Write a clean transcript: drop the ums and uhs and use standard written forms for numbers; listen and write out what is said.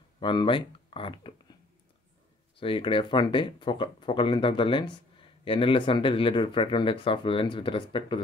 1 by R2. So ఇక్కడ F అంటే focal length of the lens, NLS అంటే relative refractive index of lens with respect to the